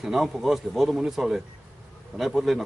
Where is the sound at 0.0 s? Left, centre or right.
Centre.